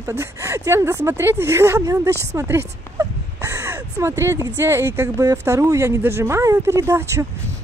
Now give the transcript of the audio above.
Тебе надо смотреть, я говорю, да, мне надо еще смотреть. Смотреть, где, и как бы вторую я не дожимаю передачу.